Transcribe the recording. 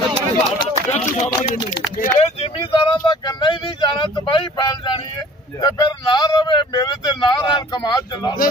جے زمینداراں دا گنا ہی نہیں جانا، تباہی پھیل جانی اے، تے فیر نہ رہوے، میرے تے نہ رہن کماد جلا۔